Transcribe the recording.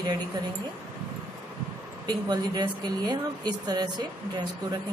Ready करेंगे। Pink वाली dress के लिए हम इस तरह से ड्रेस को रखेंगे।